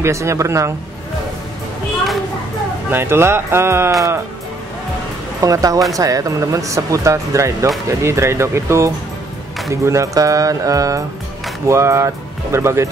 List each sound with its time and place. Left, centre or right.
0.0 s speech: right
2.9 s speech: right
5.4 s speech: right